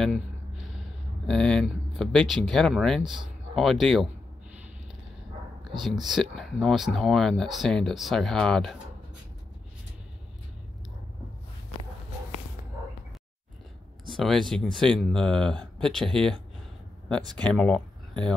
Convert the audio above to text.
In, and for beaching catamarans, ideal, because you can sit nice and high on that sand. It's so hard. So as you can see in the picture here, that's Camelot.